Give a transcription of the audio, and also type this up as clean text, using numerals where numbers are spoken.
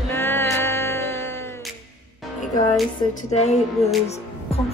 Hey guys, so today was